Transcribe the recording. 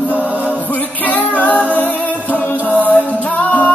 We're caroling through the night.